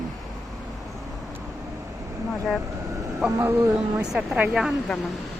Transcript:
Може, помилуємося трояндами.